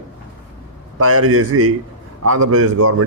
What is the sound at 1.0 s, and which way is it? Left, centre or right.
A man's voice, right.